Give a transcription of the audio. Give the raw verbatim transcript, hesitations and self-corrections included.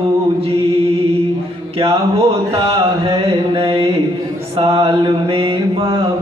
बाबूजी, क्या होता है नए साल में बाबू।